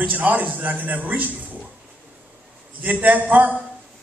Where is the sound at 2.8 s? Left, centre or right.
Right.